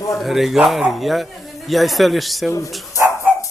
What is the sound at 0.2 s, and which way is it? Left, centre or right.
Speech, centre.